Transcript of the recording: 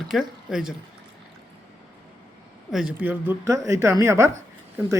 এই যে পিওর দুধটা, এইটা আমি আবার কিন্তু।